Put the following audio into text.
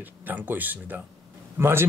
담고 있습니다. 마지막.